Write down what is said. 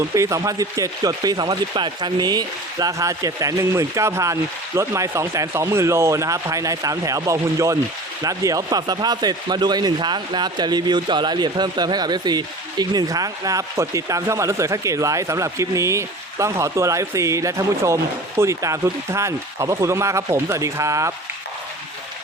ปี 2017 จดปี 2018 คันนี้ ราคา 719,000 รถไมล์220,000 โลนะครับ ภายใน 3 แถวเบาะหุ่นยนต์นะเดี๋ยวปรับสภาพเสร็จมาดูกันอีกหนึ่งครั้งนะครับ จะรีวิวเจาะรายละเอียดเพิ่มเติมให้กับ FC อีกหนึ่งครั้งนะครับ กดติดตามช่องหมารถสวยคัดเกตไว้สำหรับคลิปนี้ ต้องขอตัวไลฟ์ซีและท่านผู้ชมผู้ติดตามทุกๆท่าน ขอบพระคุณมากๆครับผม สวัสดีครับ